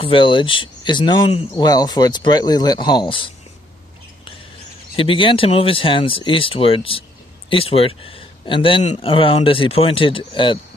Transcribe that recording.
Village is known well for its brightly lit halls. He began to move his hands eastward, and then around as he pointed at